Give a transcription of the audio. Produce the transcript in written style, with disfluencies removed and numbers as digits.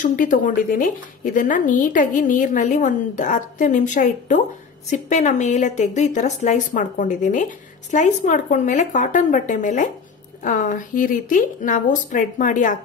ಶುಂಠಿ ತಗೊಂಡಿದ್ದೀನಿ. ಇದನ್ನ ನೀಟಾಗಿ ನೀರಿನಲ್ಲಿ ಒಂದು 10 ನಿಮಿಷ ಇಟ್ಟು ಸಿಪ್ಪೆನ ಮೇಲೆ ತೆಗೆದು ಈ ತರ ಸ್ಲೈಸ್ ಮಾಡ್ಕೊಂಡಿದ್ದೀನಿ. ಸ್ಲೈಸ್ ಮಾಡ್ಕೊಂಡ್ಮೇಲೆ ಕಾಟನ್ ಬಟ್ಟೆ ಮೇಲೆ ಈ ರೀತಿ ನಾವು ಸ್ಪ್ರೆಡ್ ಮಾಡಿ.